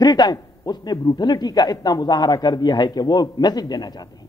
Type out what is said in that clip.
3 time उसने brutality का इतना मुजाहरा कर दिया है कि वो मैसेज देना चाहते हैं।